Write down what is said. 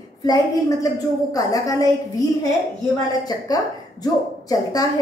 Fly wheel मतलब जो वो काला काला एक व्हील है, ये वाला चक्का जो चलता है।